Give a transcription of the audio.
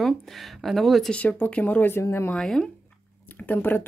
На вулиці ще поки морозів немає. Температура.